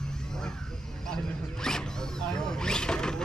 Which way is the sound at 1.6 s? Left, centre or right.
Centre.